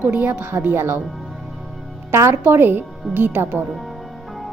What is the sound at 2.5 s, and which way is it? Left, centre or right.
Speech, right.